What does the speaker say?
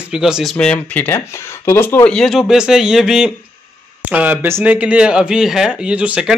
Speakers इसमें fit हैं। तो दोस्तों ये जो बेस है ये भी बेचने के लिए अभी है। ये जो सेकंड